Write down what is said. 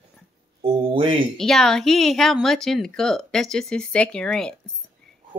Ooh-wee. Y'all, he ain't have much in the cup. That's just his second rinse.